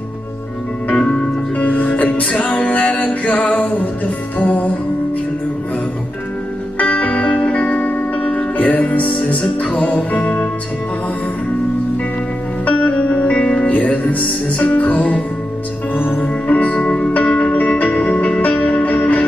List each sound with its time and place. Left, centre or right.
1.6 s music: left
6.8 s music: left
7.3 s music: left
9.4 s music: left
9.8 s music: left
12.6 s music: left